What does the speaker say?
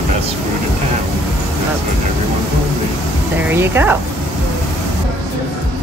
Best food in town. That's what everyone told me. There you go.